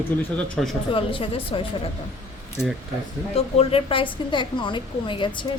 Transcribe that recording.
44,600 টাকা। 44,600 টাকা। এই একটা আছে। তো গোল্ডের প্রাইস কিন্তু এখন অনেক কমে গেছে।